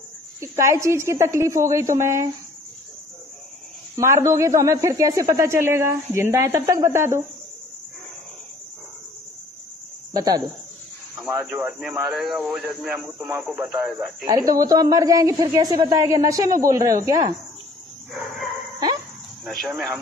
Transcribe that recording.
कि काय चीज की तकलीफ हो गई तुम्हें? मार दोगे तो हमें फिर कैसे पता चलेगा? जिंदा है तब तक बता दो, बता दो। हमारा जो आदमी मारेगा वो आदमी हमको तुम्हारे बताएगा। अरे तो वो तो हम मर जाएंगे, फिर कैसे बताएंगे? नशे में बोल रहे हो क्या? है? नशे में हम।